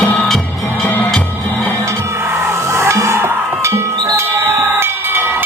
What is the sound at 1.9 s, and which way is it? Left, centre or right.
Music, right.